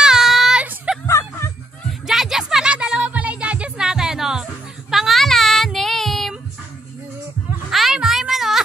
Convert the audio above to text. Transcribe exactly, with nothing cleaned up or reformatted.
Judges pala, dalawa pala yung judges natin, oh. Pangalan, name. I'm, I'm ano?